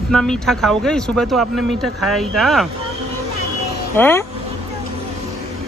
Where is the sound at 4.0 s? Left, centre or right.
Centre.